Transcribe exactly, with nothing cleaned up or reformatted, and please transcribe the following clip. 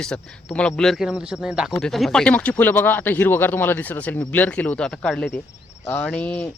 दिसतात तुम्हाला, ब्लर केल्यामुळे दिसत नाही, दाखवते. ही पाठीमागची फुलं बघा, आता हिरवगार तुम्हाला दिसत असेल. मी ब्लर केलं होतं, आता काढले ते. आणि.